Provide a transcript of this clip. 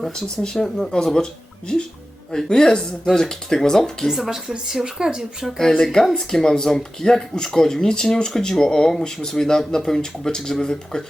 Znaczy w sensie, no o zobacz, widzisz? Ej, no jest! Zobacz, jaki kitek ma ząbki. Zobacz, który ci się uszkodził przy okazji. Eleganckie mam ząbki. Jak uszkodził? Nic się nie uszkodziło. O, musimy sobie napełnić kubeczek, żeby wypłukać.